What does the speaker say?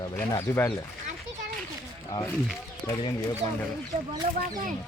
બધાને અભિભાઈ લે. આ બજરંગ.